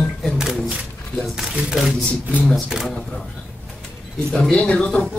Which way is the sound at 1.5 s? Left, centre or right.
Centre.